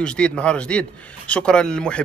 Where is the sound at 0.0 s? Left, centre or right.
Centre.